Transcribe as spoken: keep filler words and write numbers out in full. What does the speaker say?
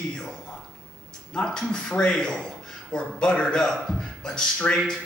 Not too frail or buttered up, but straight.